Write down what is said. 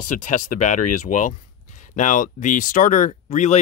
Also test the battery as well. Now, the starter relay